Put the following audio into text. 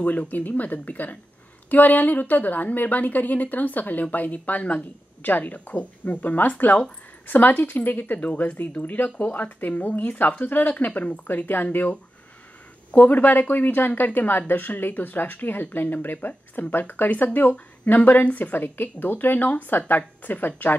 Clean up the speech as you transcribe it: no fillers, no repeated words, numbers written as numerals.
दूए लोकें दी मदद बी करन। त्यौहारें आह्ली रुत्तै दौरान मेहरबानी करियै इ'नें त्र'ऊं सखल्ले उपाएं दी पालमा गी जारी रक्खो। मूंह पर मास्क लाओ, समाजी छिंडे गितै 2 गज दी दूरी रक्खो, हत्थ ते मूंह गी साफ सुथरा रक्खने पर मुक्ख करी ध्यान देओ। कोविड बारै कोई बी जानकारी ते मार्गदर्शन लेई तुस राश्ट्री हैल्पलाइन नंबरै पर संपर्क करी सकदे ओ। नंबर न 011 239 7804।